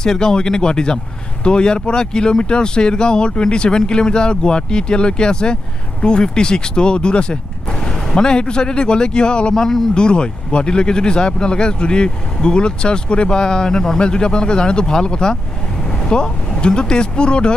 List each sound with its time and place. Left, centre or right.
0.0 s speech: centre